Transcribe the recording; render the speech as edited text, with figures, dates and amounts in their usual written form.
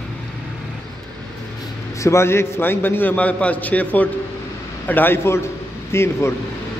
इसके बाद ये एक फ्लाइंग बनी हुई है हमारे पास 6 foot, 2.5 foot, 3 foot.